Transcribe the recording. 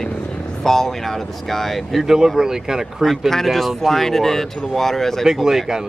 Falling out of the sky. And You're deliberately kind of creeping I'm kind of just flying it into the water as I big lake, I'm